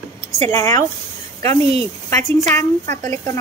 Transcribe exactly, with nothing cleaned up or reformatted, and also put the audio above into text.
เสร็จแล้วก็มีปลาชิงซังปลาตัวเล็กตัว